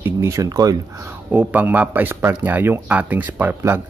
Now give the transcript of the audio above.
Ignition coil upang mapa-spark niya yung ating spark plug.